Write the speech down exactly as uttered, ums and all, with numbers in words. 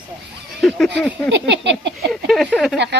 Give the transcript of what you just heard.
Saka.